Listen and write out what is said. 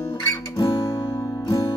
(no speech)